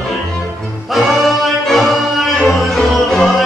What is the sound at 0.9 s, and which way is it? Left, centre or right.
Music, centre.